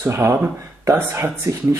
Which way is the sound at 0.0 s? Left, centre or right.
Right.